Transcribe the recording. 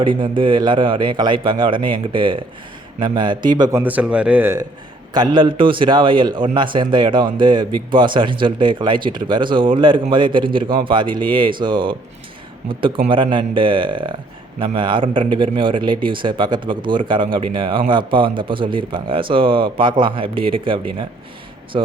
அப்படின்னு வந்து எல்லோரும் அப்படியே கலாய்ப்பாங்க. உடனே எங்கிட்டு நம்ம தீபக் வந்து சொல்வார், கல்லல் டு சிராவயல் ஒன்றா சேர்ந்த இடம் வந்து பிக் பாஸ் அப்படின்னு சொல்லிட்டு கலாய்ச்சிட்டு இருப்பார். ஸோ உள்ளே இருக்கும்போதே தெரிஞ்சிருக்கும் பாதியிலேயே. ஸோ முத்துக்குமரன் அண்டு நம்ம அருண் ரெண்டு பேருமே ஒரு ரிலேட்டிவ்ஸு, பக்கத்து பக்கத்து ஊருக்காரவங்க அப்படின்னு அவங்க அப்பா வந்தப்போ சொல்லியிருப்பாங்க. ஸோ பார்க்கலாம் எப்படி இருக்குது அப்படின்னு. ஸோ.